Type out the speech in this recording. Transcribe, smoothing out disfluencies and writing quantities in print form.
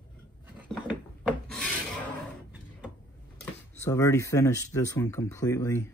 So I've already finished this one completely.